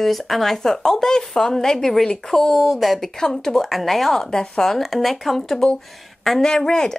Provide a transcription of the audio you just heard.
And I thought, oh, they're fun, they'd be really cool, they'd be comfortable, and they are. They're fun and they're comfortable and they're red.